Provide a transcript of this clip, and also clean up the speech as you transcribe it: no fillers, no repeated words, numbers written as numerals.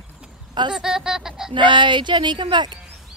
No, Jenny, come back.